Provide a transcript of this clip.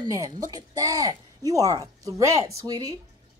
Look at that. You are a threat, sweetie.